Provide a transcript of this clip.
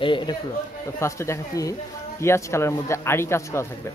এটা খুলো। তো ফার্স্টে দেখাচ্ছি পিঁয়াজ কালারের মধ্যে আড়ি কাজ করা থাকবে।